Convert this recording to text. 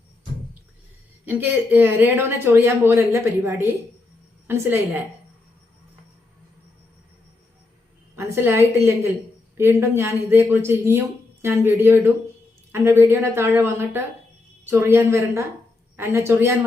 എനിക്ക് രേണുവിനെ ചൊറിയാൻ പോലല്ല പരിപാടി, മനസ്സിലായില്ലേ? മനസ്സിലായിട്ടില്ലെങ്കിൽ വീണ്ടും ഞാൻ ഇതേക്കുറിച്ച് ഇനിയും ഞാൻ വീഡിയോ ഇടും. എന്റെ വീഡിയോയുടെ താഴെ വന്നിട്ട് ചൊറിയാൻ വരണ്ട. എന്നെ ചൊറിയാൻ.